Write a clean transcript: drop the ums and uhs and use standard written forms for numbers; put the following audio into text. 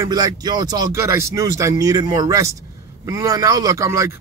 And be like, yo, it's all good. I snoozed. I needed more rest. But now look, I'm like,